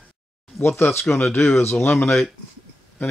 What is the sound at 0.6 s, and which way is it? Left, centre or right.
Speech, left.